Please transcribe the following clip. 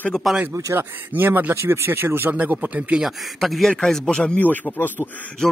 Twojego Pana i Zbawiciela, nie ma dla ciebie, przyjacielu, żadnego potępienia. Tak wielka jest Boża miłość po prostu, że On